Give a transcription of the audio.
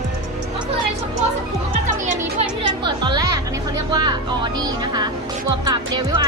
ก็คือในชุดโคตรสุดคุ้มมันก็จะมีอันนี้ด้วยที่เดินเปิดตอนแรก อันนี้เขาเรียกว่าออดี้นะคะ บวกกับ Devil.